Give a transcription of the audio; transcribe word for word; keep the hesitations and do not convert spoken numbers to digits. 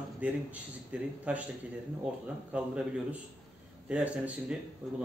Derin çizikleri, taş lekelerini ortadan kaldırabiliyoruz. Dilerseniz şimdi uygulama.